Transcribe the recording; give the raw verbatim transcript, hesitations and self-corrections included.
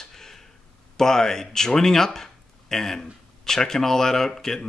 By joining up and checking all that out, getting